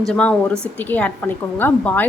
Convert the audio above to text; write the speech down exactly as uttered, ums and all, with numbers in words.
கொஞ்சமாக ஒரு சிட்டிக்கே ஆட் பண்ணிக்கோங்க. பாயில்.